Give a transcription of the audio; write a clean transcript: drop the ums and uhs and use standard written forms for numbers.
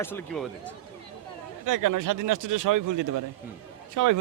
আসলে কিভাবে দেখছেন? এটা কেন স্বাধীন রাষ্ট্রে সবাই ফুল দিতে পারে, সবাই।